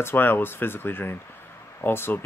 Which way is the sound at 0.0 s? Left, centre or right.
Left.